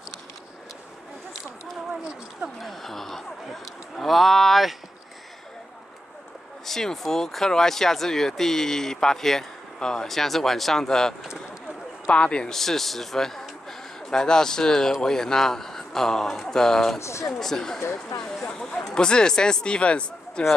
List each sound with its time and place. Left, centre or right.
2.6 s a sound: centre
6.6 s speech: centre
12.5 s speech: centre
17.0 s speech: left
17.4 s speech: centre